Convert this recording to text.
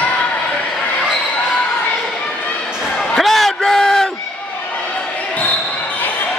Come on, Drew!